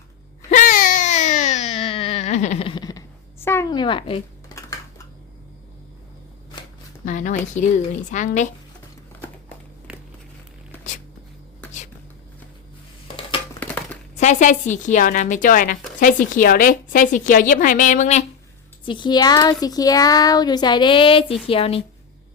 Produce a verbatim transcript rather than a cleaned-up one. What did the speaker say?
ฮ่า สร้างเลยว่ะเอ้ย มาหน่อยขี้ดื้อนี่ช่างเด้ ใช่ใช่สีเขียวนะไม่จ้อยนะใช่สีเขียวเด้ใช่สีเขียวเย็บให้แม่มึงเนี่ย สีเขียวสีเขียวอยู่ใช่เด้สีเขียวนี่